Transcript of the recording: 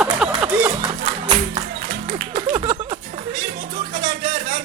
Bir motor kadar değer ver.